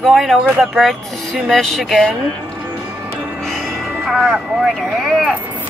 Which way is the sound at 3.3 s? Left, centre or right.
Centre.